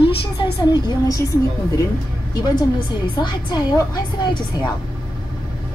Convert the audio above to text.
이 신설선을 이용하실 승객분들은 이번 정류소에서 하차하여 환승하여 주세요.